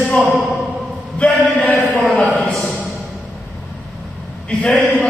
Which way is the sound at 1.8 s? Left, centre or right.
Left.